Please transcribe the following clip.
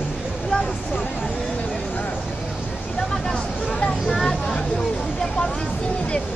E olha só, que dá uma gastura danada de ver pobrezinho.